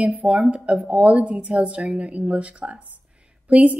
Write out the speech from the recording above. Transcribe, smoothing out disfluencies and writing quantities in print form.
Informed of all the details during their English class. Please